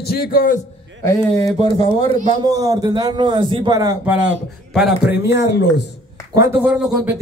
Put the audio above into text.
Chicos, por favor, vamos a ordenarnos así para premiarlos. ¿Cuántos fueron los competidores?